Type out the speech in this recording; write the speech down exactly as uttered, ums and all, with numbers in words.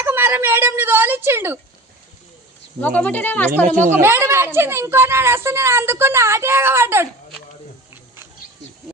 మరి మేడంని తోలిచ్చిండు. మేడం వచ్చింది, ఇంకో నాడు వస్తే నేను అందుకున్న ఆటేగ పడ్డాడు.